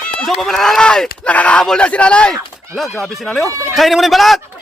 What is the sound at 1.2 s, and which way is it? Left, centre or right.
Speech, left.